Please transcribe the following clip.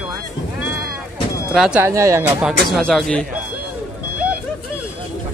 Racaknya ya nggak bagus Mas Oki.